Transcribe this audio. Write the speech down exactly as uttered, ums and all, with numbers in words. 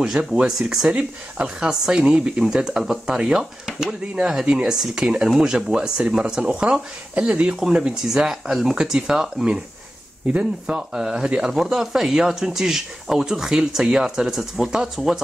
موجب وسلك سالب الخاصين بإمداد البطارية، ولدينا هذين السلكين الموجب والسالب مرة أخرى الذي قمنا بانتزاع المكثفة منه. إذن فهذه البوردة فهي تنتج أو تدخل تيار ثلاثة فولتات.